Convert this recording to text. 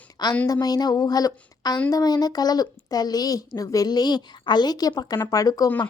అందమైన ఊహలు, అందమైన కలలు. తల్లి, నువ్వు వెళ్ళి అలేఖ్య పక్కన పడుకోమ్మా.